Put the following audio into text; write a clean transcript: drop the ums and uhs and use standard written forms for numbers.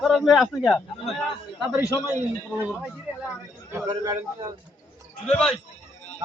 তাড়াতাড়ি সময়। ভাই।